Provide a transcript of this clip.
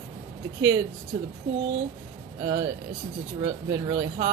the kids to the pool since it's been really hot.